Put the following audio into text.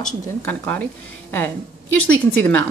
Washington, kind of cloudy. Usually you can see the mountains.